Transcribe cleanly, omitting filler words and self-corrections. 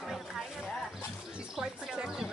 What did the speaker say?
She's quite protective.